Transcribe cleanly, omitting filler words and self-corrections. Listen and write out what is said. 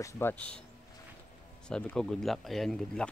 First batch. Sabi ko good luck. Ayan, good luck.